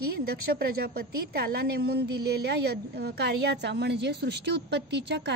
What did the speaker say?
की दक्ष प्रजापती त्याला नेमून दिलेल्या कार्याचा म्हणजे सृष्टी उत्पत्तीच्या.